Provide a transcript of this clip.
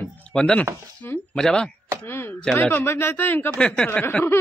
वंदन, मजा बा? चलो। बम्बई में तो इनका बहुत अच्छा लगा।